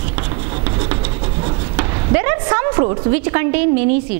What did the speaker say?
There are some fruits which contain many seeds.